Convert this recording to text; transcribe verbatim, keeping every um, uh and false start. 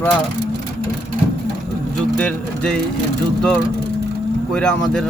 আমরা যুদ্ধের যেই যুদ্ধ কইরা আমাদের।